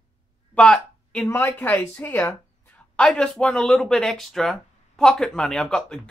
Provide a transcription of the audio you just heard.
But in my case here, I just want a little bit extra pocket money. I've got the